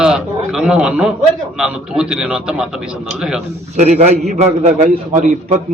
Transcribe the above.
ಕ್ರಮವನ್ನು ನಾನು ತಗೋತೀನಿ ಅನ್ನುವಂಥ ಮಾತನ್ನು ಈ ಸಂದರ್ಭದಲ್ಲಿ ಹೇಳ್ತೀನಿ. ಸರ್, ಈಗ ಈ ಭಾಗದಾಗ ಸುಮಾರು 20.